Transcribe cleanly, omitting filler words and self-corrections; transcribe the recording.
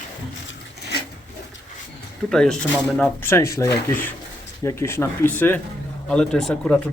Tutaj jeszcze mamy na przęśle jakieś napisy, ale to jest akurat.